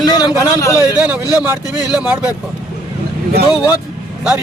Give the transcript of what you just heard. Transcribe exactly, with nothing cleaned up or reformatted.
ಇಲ್ಲಿ ನಮ್ಗೆ ಅನಾನುಕೂಲ ಇದೆ, ನಾವು ಇಲ್ಲೇ ಮಾಡ್ತೀವಿ, ಇಲ್ಲೇ ಮಾಡಬೇಕು. ಇದು ಓದ್. ಸರ್.